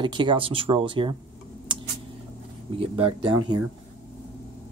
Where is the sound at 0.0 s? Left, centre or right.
Centre.